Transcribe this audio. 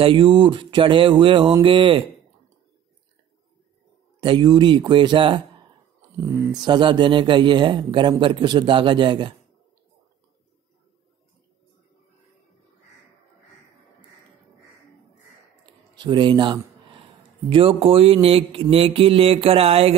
तयूर चढ़े हुए होंगे। तयूरी कोई ऐसा सज़ा देने का ये है, गरम करके उसे दागा जाएगा। सूरह इनाम। जो कोई नेकी लेकर आएगा।